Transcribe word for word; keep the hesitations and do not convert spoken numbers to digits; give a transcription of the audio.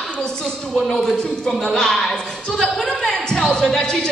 Little sister will know the truth from the lies, so that when a man tells her that she should